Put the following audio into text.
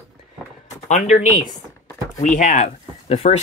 Underneath, we have the first